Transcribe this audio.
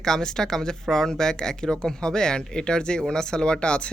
কামিজের front back একই রকম হবে। অ্যান্ড এটার যে ওনা সালোয়ারটা আছে।